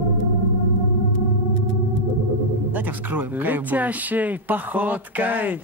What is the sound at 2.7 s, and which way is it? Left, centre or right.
Speech, right.